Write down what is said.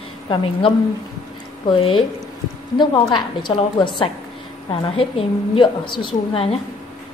Và mình ngâm với nước vo gạo để cho nó vừa sạch và nó hết cái nhựa ở su su ra nhé.